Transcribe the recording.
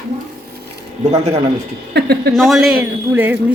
দোকান থেকে আনা মিষ্টি। নলেন গুড়ের।